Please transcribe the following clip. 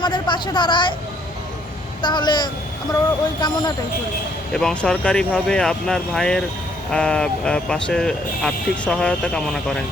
আমাদের পাশে দাঁড়ায় তাহলে আমরা ওই কামনাটাই করি। এবং সরকারিভাবে আপনার ভাইয়ের পাশে আর্থিক সহায়তা কামনা করেন।